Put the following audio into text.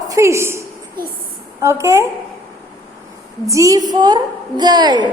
Fish. Okay. G for girl.